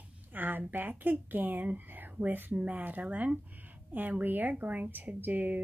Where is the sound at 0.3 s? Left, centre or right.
Right.